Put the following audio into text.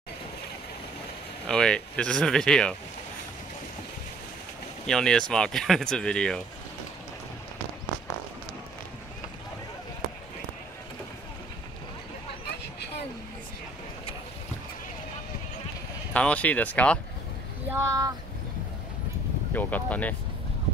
Oh wait, this is a video. You don't need a smile, it's a video. Hens. 楽しいですか？ Yeah. よかったね。